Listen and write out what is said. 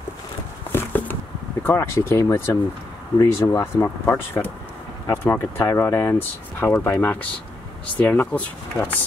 The car actually came with some reasonable aftermarket parts. It's got aftermarket tie rod ends, powered by Max steering knuckles. That's